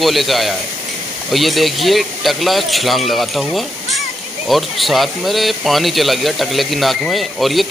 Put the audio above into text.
गोले से आया है। और ये देखिए टकला छलांग लगाता हुआ, और साथ में पानी चला गया टकले की नाक में, और ये।